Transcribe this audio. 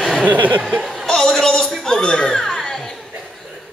Oh, look at all those people over there.